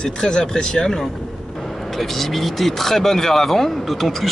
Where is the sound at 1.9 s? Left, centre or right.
Centre.